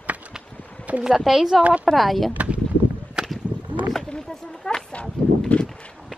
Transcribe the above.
Eles até isolam a praia. Nossa, também tá sendo caçado.